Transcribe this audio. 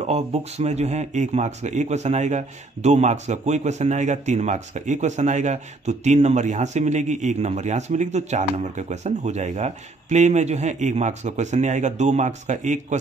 Of books में जो है 1 मार्क्स का एक क्वेश्चन आएगा, 2 मार्क्स का कोई क्वेश्चन आएगा, 3 मार्क्स का एक क्वेश्चन आएगा, तो 3 नंबर यहाँ से मिलेगी, 1 नंबर यहाँ से मिलेगी, तो 4 नंबर का क्वेश्चन हो जाएगा। प्ले में जो है 1 मार्क्स का क्वेश्चन नहीं आएगा, 2 मार्क्स का एक।